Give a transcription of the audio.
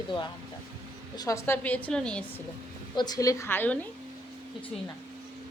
দেওয়া আমটা। তো সস্তায় পেয়েছিল, নিয়ে এসেছিলো। ও ছেলে খায়ও নি, কিছুই না।